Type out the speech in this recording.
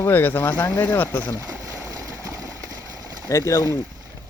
হয়ে গেছে, মাছ আঙ্গাইতে পারতেছে না। এই কিরকম?